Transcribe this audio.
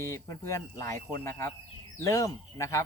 เพื่อนๆหลายคนนะครับ เริ่มนะครับ